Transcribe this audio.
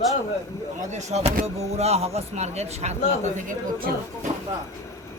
আমাদের সব হলো বগুড়া হকার্স মার্কেট, 7 মাথা থেকে পশ্চিম।